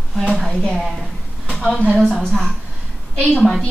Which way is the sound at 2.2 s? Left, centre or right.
Centre.